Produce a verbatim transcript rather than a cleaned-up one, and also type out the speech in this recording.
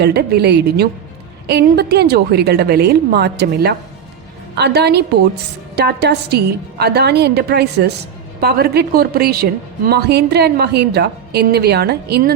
വിലയിടിഞ്ഞു. എൺപത്തിയഞ്ച് ഓഹരികളുടെ വിലയിൽ മാറ്റമില്ല. Adani ports, Tata steel, Adani enterprises, power grid corporation, Mahindra and Mahindra എന്നിവയാണ് ഇന്ന്.